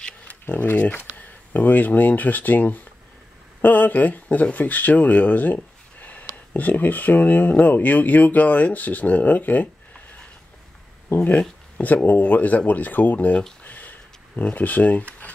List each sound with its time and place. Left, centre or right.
0.3 s speech: left
11.2 s speech: left
13.7 s a sound: left